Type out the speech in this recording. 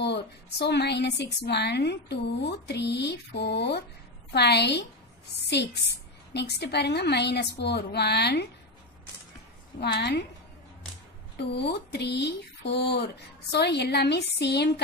So -6 1 2 3 4 5 6. Next பாருங்க, -4 1 1 2 3 4. So எல்லாமே same.